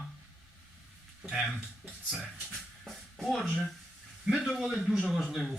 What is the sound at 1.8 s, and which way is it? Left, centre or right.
Speech, right.